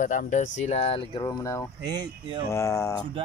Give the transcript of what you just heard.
በጣም ደስ ይላል። ግሩም ነው። ይሄ ያው ሱዳን።